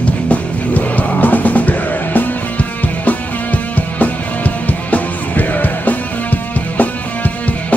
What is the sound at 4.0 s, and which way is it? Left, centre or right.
Music, left.